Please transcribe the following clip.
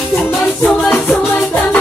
Sumay, sumay, sumay.